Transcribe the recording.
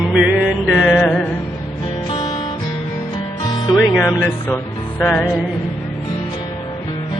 เหมือนเดิม สวยงามและสดใส